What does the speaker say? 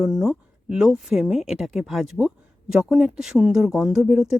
জন্য লো ফ্লেমে এটাকে ভাজবো। যখন একটা সুন্দর গন্ধ বেরোতে।